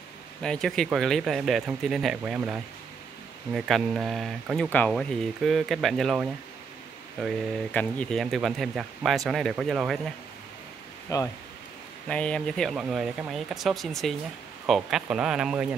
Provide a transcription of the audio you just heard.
Đây, trước khi quay clip đây em để thông tin liên hệ của em ở đây. Người cần có nhu cầu thì cứ kết bạn Zalo nhé. Rồi cần gì thì em tư vấn thêm cho. Ba số này đều có Zalo hết nhé. Rồi, nay em giới thiệu mọi người cái máy cắt xốp CNC nhé. Khổ cắt của nó là 50 x.